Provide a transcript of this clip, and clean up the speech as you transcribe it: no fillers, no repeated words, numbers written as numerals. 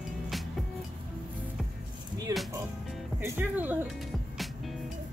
Beautiful. Here's your hula hoop.